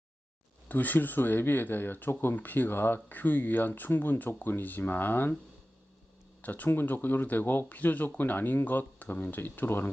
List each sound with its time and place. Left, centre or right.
0.7 s speech: left
6.4 s speech: left